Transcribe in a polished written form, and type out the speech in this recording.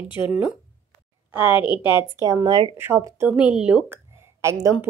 জন্য। আর এটা আজকে আমার সপ্তমীর লুক, একদম।